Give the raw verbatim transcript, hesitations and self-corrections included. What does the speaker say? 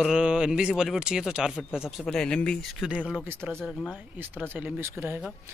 और N B C Bollywood चाहिए तो चार फीट पर। सबसे पहले L M B skew देख लो किस तरह से रखना है, इस तरह से L M B skew रहेगा।